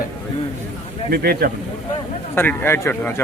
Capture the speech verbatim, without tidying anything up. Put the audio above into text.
మీ పేరు చెప్పండి. సార్, ఇటు చూడండి.